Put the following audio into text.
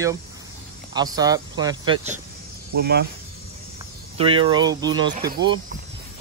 Outside playing fetch with my 3-year-old blue nose pit bull.